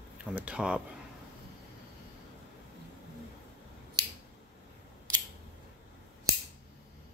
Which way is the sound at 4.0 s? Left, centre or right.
Centre.